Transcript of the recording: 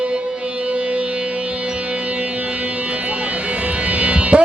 (no speech)